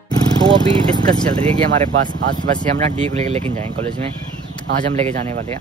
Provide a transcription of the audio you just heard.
तो अभी डिस्कस चल रही है कि हमारे पास आज वैसे हम ना डी को लेके जाएंगे कॉलेज में, आज हम लेके जाने वाले हैं।